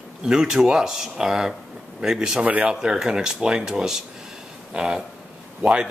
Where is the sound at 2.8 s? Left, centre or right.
Centre.